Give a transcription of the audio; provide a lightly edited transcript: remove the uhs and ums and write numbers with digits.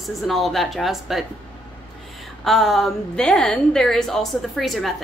And all of that jazz. But then there is also the freezer method.